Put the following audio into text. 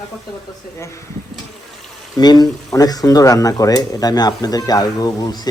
করতে পারতেছে। মিম অনেক সুন্দর রান্না করে, এটা আমি আপনাদেরকে আগেও বলছি।